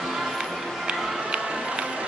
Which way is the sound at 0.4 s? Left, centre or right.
Right.